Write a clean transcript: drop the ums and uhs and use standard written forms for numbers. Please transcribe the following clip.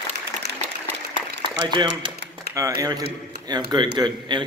Hi, Jim. Anakin, I'm good, good.